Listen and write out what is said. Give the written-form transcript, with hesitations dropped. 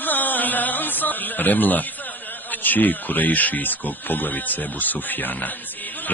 Remla, kći Kurejšijskog poglavice Ebu Sufjana.